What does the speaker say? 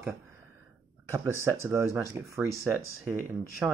A couple of sets of those, managed to get 3 sets here in China.